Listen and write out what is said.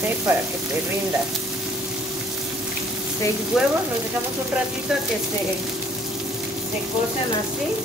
Para que te rinda. 6 huevos, los dejamos un ratito a que se cocen así.